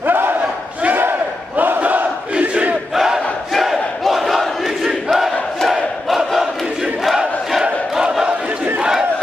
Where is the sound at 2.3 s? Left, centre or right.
Right.